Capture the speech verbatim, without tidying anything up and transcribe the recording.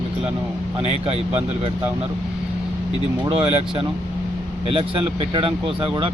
కార్మికులను అనేక ఇబ్బందులు పెడతా ఉన్నారు. ఇది మూడో ఎలక్షను. ఎలక్షన్లు పెట్టడం కోసం కూడా.